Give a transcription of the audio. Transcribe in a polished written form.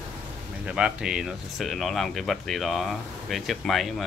Máy rửa bát thì nó thực sự nó làm cái vật gì đó, cái chiếc máy mà.